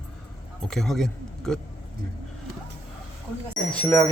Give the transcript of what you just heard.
오케이, 확인. 끝. 실례하겠습니다.